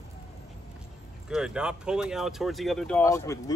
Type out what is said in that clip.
Good, not pulling out towards the other dogs with